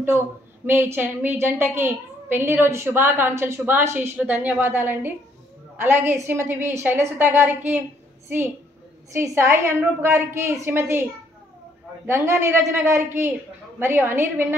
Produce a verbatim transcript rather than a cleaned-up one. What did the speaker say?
మీ మీ జంటకి పెళ్లి రోజు శుభాకాంక్షలు, శుభాశీస్సులు, ధన్యవాదాలండి. అలాగే శ్రీమతి వి శైలసుత గారికి, శ్రీ శ్రీ సాయి అనురూప్ గారికి, శ్రీమతి గంగా నీరజన గారికి మరియు అనిర్ విన్న.